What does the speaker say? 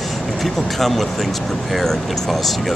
If people come with things prepared, it falls together.